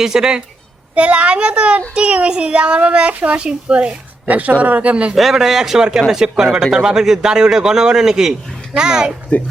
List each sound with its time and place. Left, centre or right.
0.0 s a man's voice: centre
0.9 s a child's voice: right
3.4 s speech: right
4.3 s a child's voice: right
5.1 s a man's voice: centre